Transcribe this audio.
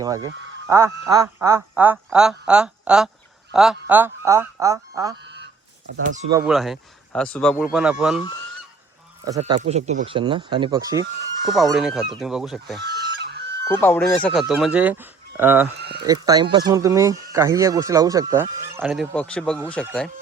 मागे. आ आ आ आ आ आ आ आ आ आ आ आ. आता हा सुबाबूळ आहे. हा सुबाबूळ पण आपण असा टाकू शकतो पक्ष्यांना आणि पक्षी खूप आवडीने खातो. तुम्ही बघू शकताय, खूप आवडीने असं खातो. म्हणजे एक टाइमपास म्हणून तुम्ही काही या गोष्टी लावू शकता आणि तुम्ही पक्षी बघू शकताय.